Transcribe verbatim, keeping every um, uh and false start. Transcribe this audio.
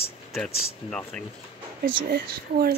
That's nothing. Is this for?